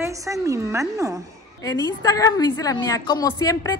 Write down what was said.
Eso en mi mano. En Instagram me dice la mía, como siempre,